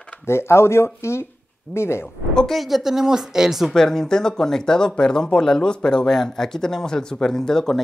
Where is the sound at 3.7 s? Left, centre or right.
Centre.